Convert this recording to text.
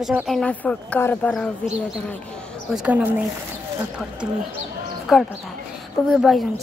And I forgot about our video that I was gonna make a part 3. Forgot about that. But we'll buy some.